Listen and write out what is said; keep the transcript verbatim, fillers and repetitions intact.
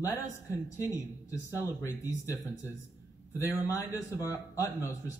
Let us continue to celebrate these differences, for they remind us of our utmost respect.